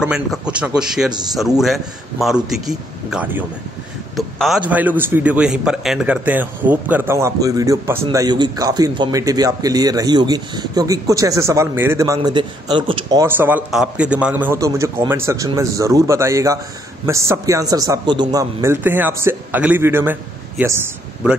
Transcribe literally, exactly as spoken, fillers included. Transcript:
Government का कुछ ना कुछ शेयर जरूर है मारुति की गाड़ियों में। तो आज भाई लोग इस वीडियो को यहीं पर एंड करते हैं। होप करता हूं आपको ये वीडियो पसंद आई होगी, काफ़ी इन्फॉर्मेटिव आपके लिए रही होगी, क्योंकि कुछ ऐसे सवाल मेरे दिमाग में थे। अगर कुछ और सवाल आपके दिमाग में हो तो मुझे कमेंट सेक्शन में ज़रूर बताइएगा, मैं सबके आंसर्स आपको दूंगा। मिलते हैं आपसे अगली वीडियो में। Yes, bullet.